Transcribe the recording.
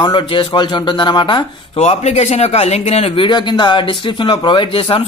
Download చేసుకోవాల్సి ఉంటుందన్నమాట. So application యొక్క లింక్ నేను వీడియో కింద డిస్క్రిప్షన్ లో ప్రొవైడ్ చేశాను.